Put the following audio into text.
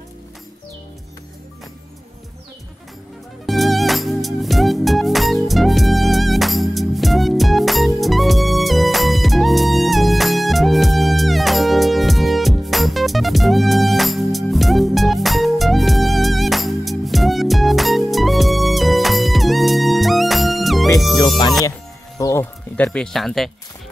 पे जो पानी है वो इधर पे शांत है।